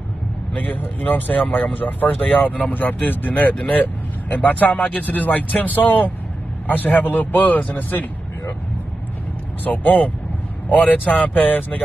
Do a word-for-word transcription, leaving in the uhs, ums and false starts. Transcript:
Nigga, you know what I'm saying? I'm like, I'm gonna drop first day out, then I'm gonna drop this, then that, then that. And by the time I get to this like tenth song, I should have a little buzz in the city. Yep. So boom, all that time passed, nigga.